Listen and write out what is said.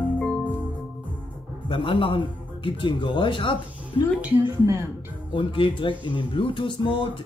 Beim Anmachen gibt ihr ein Geräusch ab. Bluetooth Mode. Und geht direkt in den Bluetooth Mode.